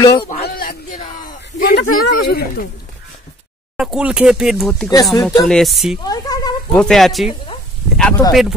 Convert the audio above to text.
কুল খেয়ে পেট ভর্তি করে আমরা চলে এসেছি, বসে আছি। এত পেট।